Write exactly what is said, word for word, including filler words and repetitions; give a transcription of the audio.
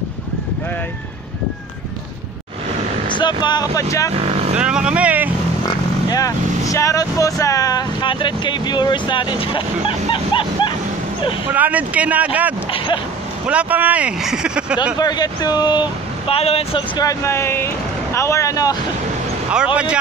Bye. What's up mga kapadyak? Doon na naman kami eh. Yeah. Shoutout po sa one hundred K viewers natin dyan. one hundred K na agad. Wala pa nga eh. Don't forget to follow and subscribe my our ano Our Our Padyak.